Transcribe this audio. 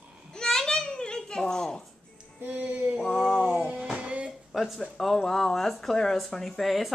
Wow. Wow. Oh wow, that's Clara's funny face.